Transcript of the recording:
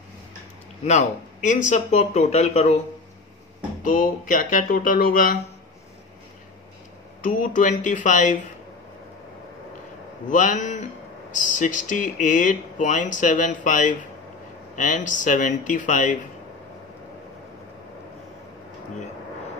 Now इन सबको आप total करो तो क्या क्या टोटल होगा, 225, 168.75 एंड 75। ये।